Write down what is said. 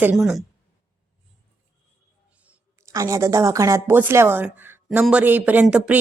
म्हणून. आणि आता दवाखान्यात पोचल्यावर नंबर येईपर्यंत.